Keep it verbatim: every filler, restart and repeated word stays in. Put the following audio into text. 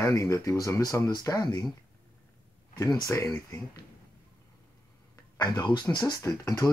That there was a misunderstanding, didn't say anything, and the host insisted until